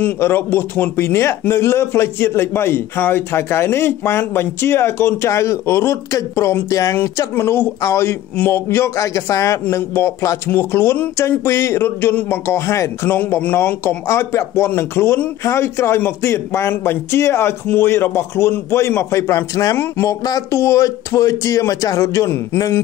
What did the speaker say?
របួសធ្ងន់2នាក់នៅលើផ្លូវជាតិលេខ3 ហើយថៅកែនេះបានបញ្ជាឲ្យកូនចៅរត់គេច ព្រមទាំងចាត់មនុស្សឲ្យមកយកឯកសារនិងបកផ្លាកឈ្មោះខ្លួនចេញពីរថយន្តបង្កហេតុ ក្នុងបំណងកុំឲ្យពាក់ព័ន្ធនឹងខ្លួន ហើយក្រោយមកទៀតបានបញ្ជាឲ្យក្មួយរបស់ខ្លួនវ័យ25ឆ្នាំមកដើរតួធ្វើជាម្ចាស់រថយន្តនិង